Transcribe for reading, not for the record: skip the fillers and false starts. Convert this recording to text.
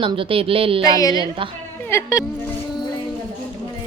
ನಮ್ಮ ಜೊತೆ ಇರಲೇ ಇಲ್ಲ ಅಲ್ಲಿ ಅಂತ.